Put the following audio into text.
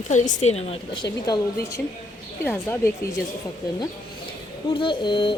Para isteyemem arkadaşlar. Bir dal olduğu için biraz daha bekleyeceğiz ufaklarını. Burada.